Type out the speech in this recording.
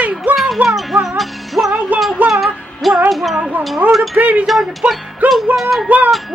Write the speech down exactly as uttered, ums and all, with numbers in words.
Wah, wah, wah, wah, wah, wah, wah, wah, wah. Oh, the baby's on the bus. Go wah, wah.